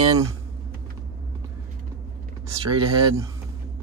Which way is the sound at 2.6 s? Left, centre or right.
Centre.